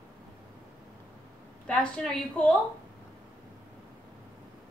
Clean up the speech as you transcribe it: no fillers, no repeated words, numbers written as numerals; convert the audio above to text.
Bastian, are you cool?